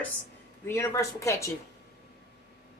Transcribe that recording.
The universe will catch you.